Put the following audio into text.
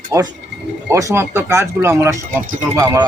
অসমাপ্ত কাজগুলো আমরা সমাপ্ত করবো। আমরা।